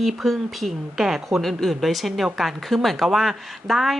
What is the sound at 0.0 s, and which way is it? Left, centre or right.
A woman's voice, centre.